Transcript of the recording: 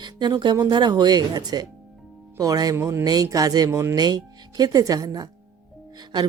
যেন কেমন ধারা হয়ে গেছে। পড়ায় মন নেই, কাজে মন নেই, খেতে চায় না। আর।